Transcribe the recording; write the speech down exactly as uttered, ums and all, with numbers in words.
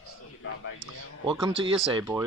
Welcome to E S A, boys.